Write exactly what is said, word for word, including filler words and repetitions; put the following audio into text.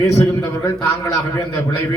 பேசுகின்றவர்கள் தாங்களாகவே அந்த விளைவை.